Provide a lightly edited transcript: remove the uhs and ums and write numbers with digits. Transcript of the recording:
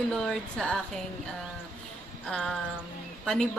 Lord sa aking panibago.